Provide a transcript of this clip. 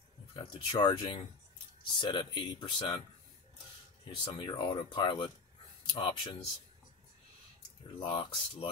We've got the charging set at 80%. Here's some of your autopilot options, your locks,